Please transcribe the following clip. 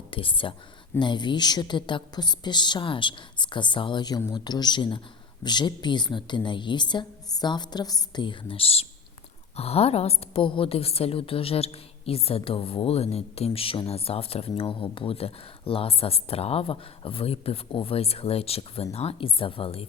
Тися. Навіщо ти так поспішаєш? Сказала йому дружина. Вже пізно, ти наївся, завтра встигнеш. Гаразд, погодився людожер і, задоволений тим, що назавтра в нього буде ласа страва, випив увесь глечик вина і завалився.